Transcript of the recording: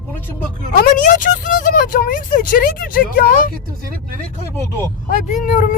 Bunun için bakıyorum. Ama niye açıyorsun o zaman camı Yüksel? İçeriye girecek ya. Merak ettim Zeynep, nereye kayboldu o? Ay bilmiyorum.